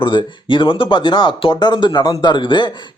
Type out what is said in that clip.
இது வந்து பார்த்தீங்கன்னா தொடர்ந்து நடந்தா இருக்குது.